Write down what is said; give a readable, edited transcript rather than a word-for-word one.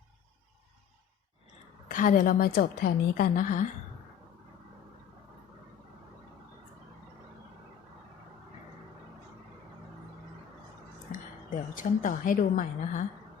ค่ะเดี๋ยวเรามาจบแถวนี้กันนะคะ เดี๋ยวเชื่อมต่อให้ดูใหม่นะคะ